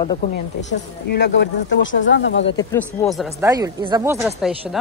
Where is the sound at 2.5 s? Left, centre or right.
Centre.